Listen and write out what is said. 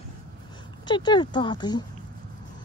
What you do, Bobby?